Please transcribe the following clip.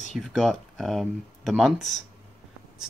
You've got the months. It's